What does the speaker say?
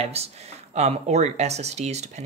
Or SSDs, depending.